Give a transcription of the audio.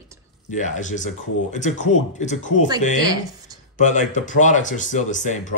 Yeah, it's just a cool, it's a cool It's like thing. Gift. But like the products are still the same.